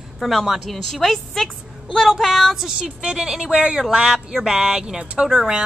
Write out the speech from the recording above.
From El Monte, and she weighs 6 little pounds, so she'd fit in anywhere, your lap, your bag, you know, tote her around.